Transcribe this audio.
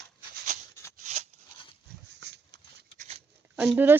Andura.